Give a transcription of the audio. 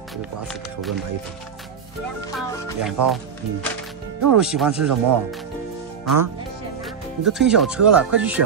这个瓜子给猴哥拿一包。两包。两包，嗯。肉肉喜欢吃什么？啊？你都推小车了，快去选。